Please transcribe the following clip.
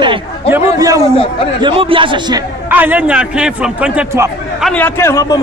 Yɛn mu bi awu, yɛn mu bi ahyehyɛ a yɛnya ahwɛn from 2012 ana yɛaka yɛn ho abɔ mu.